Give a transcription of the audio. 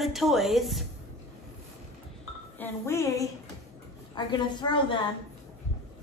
The toys, and we are gonna throw them.